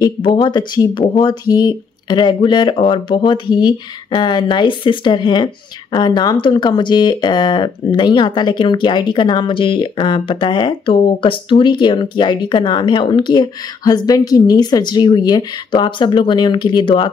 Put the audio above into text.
एक बहुत अच्छी, बहुत ही रेगुलर और बहुत ही नाइस सिस्टर हैं। नाम तो उनका मुझे नहीं आता, लेकिन उनकी आईडी का नाम मुझे पता है। तो कस्तूरी के उनकी आईडी का नाम है। उनके हस्बैंड की नी सर्जरी हुई है, तो आप सब लोगों ने उनके लिए दुआ।